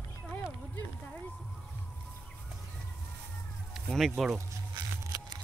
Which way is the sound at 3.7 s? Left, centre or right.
Centre.